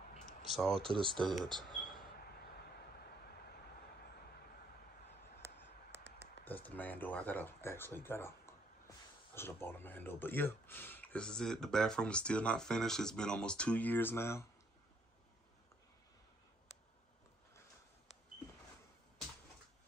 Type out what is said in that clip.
It's all to the studs. That's the man door. I should have bought a man door, but yeah, this is it. The bathroom is still not finished. It's been almost 2 years now.